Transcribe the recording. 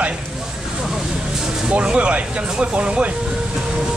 来，无两尾来，咸两尾，无两尾。